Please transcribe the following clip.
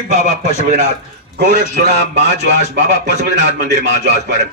बाबा पशुपतिनाथ गोरक्षुणा माजवास बाबा पशुपतिनाथ मंदिर माजवास पर।